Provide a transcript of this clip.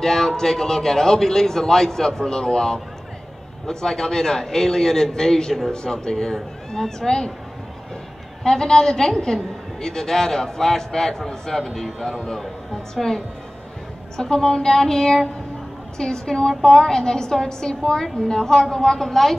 Down, take a look at it. I hope he leaves the lights up for a little while. Looks like I'm in an alien invasion or something here. That's right. Have another drink and... Either that or a flashback from the 70s. I don't know. That's right. So come on down here to Schooner Wharf Bar and the historic Seaport and the Harbor Walk of Life.